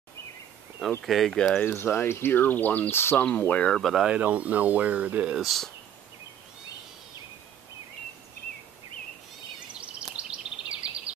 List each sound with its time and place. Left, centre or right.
1.0 s speech: centre
1.7 s speech: left
2.9 s speech: left
3.3 s speech: left
3.7 s speech: centre
4.1 s speech: right
5.3 s speech: centre
9.8 s a sound: centre